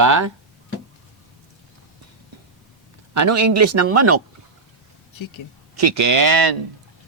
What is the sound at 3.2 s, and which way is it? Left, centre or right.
Speech, right.